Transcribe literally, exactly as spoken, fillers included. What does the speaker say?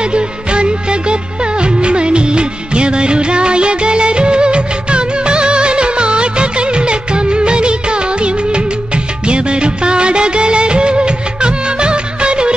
అంత గొప్ప అమ్మని ఎవరు రాయగలరు? అమ్మాను మాట కన్న కమ్మని కావ్యం ఎవరు పాడగలరు? అమ్మ అను.